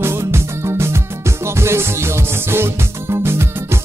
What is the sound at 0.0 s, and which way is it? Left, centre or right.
Music, right.